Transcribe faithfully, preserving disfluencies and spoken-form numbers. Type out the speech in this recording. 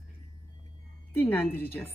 Dinlendireceğiz.